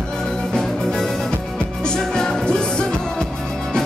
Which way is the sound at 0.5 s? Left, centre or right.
Centre.